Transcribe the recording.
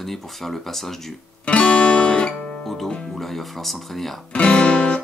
Pour faire le passage du Ré au Do, où là il va falloir s'entraîner à.